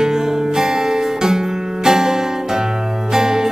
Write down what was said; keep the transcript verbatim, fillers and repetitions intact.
(no speech)